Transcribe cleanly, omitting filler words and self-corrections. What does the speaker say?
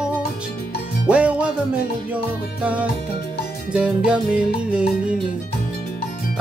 We wavemele byo tata nzembya melile lile.